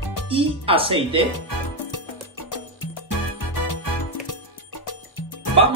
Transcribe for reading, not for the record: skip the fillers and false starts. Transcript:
y aceite.